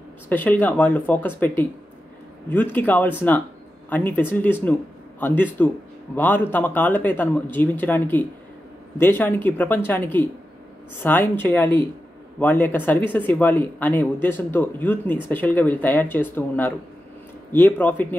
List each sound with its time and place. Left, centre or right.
0.3 s speech: centre